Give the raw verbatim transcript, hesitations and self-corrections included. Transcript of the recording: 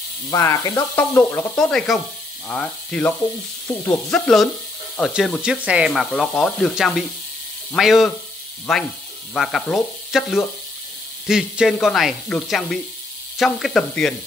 Và cái tốc độ nó có tốt hay không. Đấy, thì nó cũng phụ thuộc rất lớn ở trên một chiếc xe mà nó có được trang bị Mayer, vành và cặp lốp chất lượng. Thì trên con này được trang bị trong cái tầm tiền.